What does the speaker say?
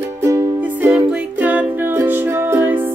You simply got no choice.